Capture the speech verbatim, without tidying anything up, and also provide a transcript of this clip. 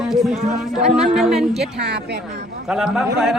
อันนั้นมันมันเจ็ดห้าแปดห้า สลับบั้งไฟ